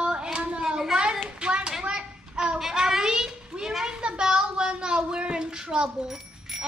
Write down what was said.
And we ring the bell when we're in trouble.